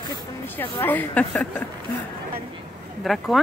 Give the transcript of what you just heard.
Көттем еще. Дракон?